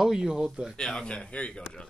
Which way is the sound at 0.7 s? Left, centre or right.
Centre.